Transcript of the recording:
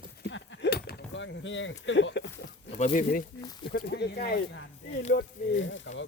ว่างแห้ง เอาไปพี่ ไปพี่ ใกล้ๆ นี่รถนี่ กับว่า